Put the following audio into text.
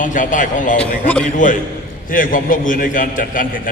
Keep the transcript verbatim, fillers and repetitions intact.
น้องชาวใต้ของเราในครั้งนี้ด้วย ที่ให้ความร่วมมือในการจัดการแข่งขัน